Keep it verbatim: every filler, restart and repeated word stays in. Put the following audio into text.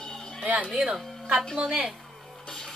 Ayan, yun o. Cut mo na eh.